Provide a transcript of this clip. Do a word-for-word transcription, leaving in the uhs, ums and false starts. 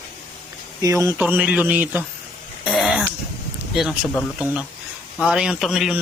Yung tornilyo nito. Eh, yan, sobrang lutong na. Maaari yung tornilyo.